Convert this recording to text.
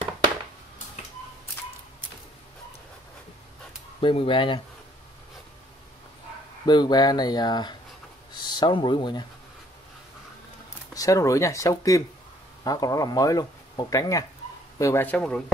B13 nha. B13 này 650 mọi nha. 650 nha, 6 kim. Đó, còn nó là mới luôn, màu trắng nha. B13 650.